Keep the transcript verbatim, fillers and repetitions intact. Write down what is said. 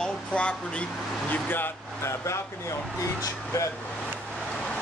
Property, and you've got a balcony on each bedroom.